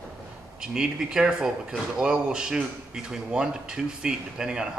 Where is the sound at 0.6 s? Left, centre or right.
Centre.